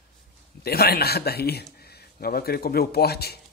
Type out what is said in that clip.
Não tem mais nada aí. Nós vai querer comer o pote.